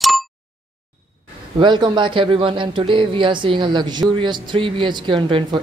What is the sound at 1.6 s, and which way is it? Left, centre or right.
Speech, centre.